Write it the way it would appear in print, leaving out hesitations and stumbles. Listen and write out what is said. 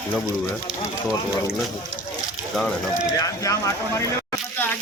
નબળું હે, શોર્ટ વાળું નથી, દાણે નબળું.